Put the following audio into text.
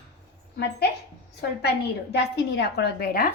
ಮತ್ತು ಸ್ವಲ್ಪ ನೀರು, ಜಾಸ್ತಿ ನೀರು ಹಾಕೊಳ್ಳೋದು ಬೇಡ.